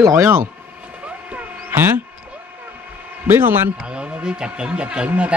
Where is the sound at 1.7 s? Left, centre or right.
Right.